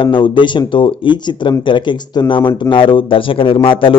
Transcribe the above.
అన్న ఉద్దేశంతో ఈ చిత్రం తెరకెక్కిస్తున్నామంటున్నారు దర్శక నిర్మాతలు.